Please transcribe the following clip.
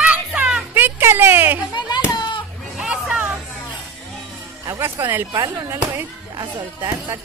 ¡Pícale! ¡Eso! Aguas con el palo, no lo ves. A soltar, está.